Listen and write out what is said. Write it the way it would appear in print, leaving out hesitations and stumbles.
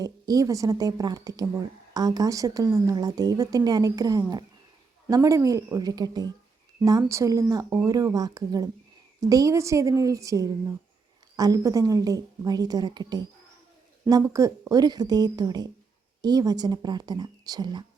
ഈ വചനത്തെ പ്രാർത്ഥിക്കുമ്പോൾ ആകാശത്തിൽ നിന്നുള്ള ദൈവത്തിന്റെ അനുഗ്രഹങ്ങൾ നമ്മുടെ മേൽ ഒഴുകട്ടെ. നാം ചൊല്ലുന്ന ഓരോ വാക്കുകളും ദൈവചേതനയിൽ ചേരുന്നു. അത്ഭുതങ്ങളുടെ വഴി തുറക്കട്ടെ. നമുക്ക് ഒരു ഹൃദയത്തോടെ ഈ വചന പ്രാർത്ഥന ചൊല്ലാം.